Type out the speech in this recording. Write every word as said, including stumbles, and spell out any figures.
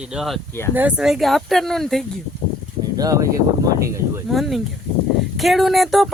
દસ જ થયા. દસ વાગે આફ્ટરનૂન થઈ ગયું. દસ વાગે ગુડ મોર્નિંગ જ હોય. મોર્નિંગ કહેવાય ખેડૂને તો.